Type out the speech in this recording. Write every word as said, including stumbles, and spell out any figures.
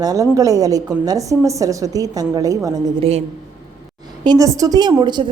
நலன்களை அளிக்கும் நரசிம்ம சரஸ்வதி தங்களை வணங்குகிறேன். இந்த ஸ்துதியை முடிச்சது.